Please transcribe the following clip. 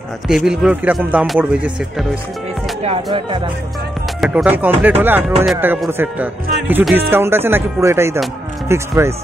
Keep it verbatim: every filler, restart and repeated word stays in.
আর টেবিলগুলোর কীরকম দাম পড়বে যে সেটটা রয়েছে? এই সেটটা আঠারো হাজার টাকা দাম পড়ছে। টোটাল কমপ্লিট হলে আঠেরো হাজার টাকা পুরো সেটটা। কিছু ডিসকাউন্ট আছে নাকি পুরো এটাই দাম, ফিক্সড প্রাইস?